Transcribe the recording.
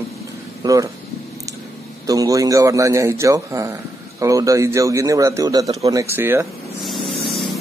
Lur. Tunggu hingga warnanya hijau. Nah, kalau udah hijau gini berarti udah terkoneksi ya.